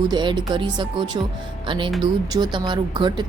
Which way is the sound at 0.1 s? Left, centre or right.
Centre.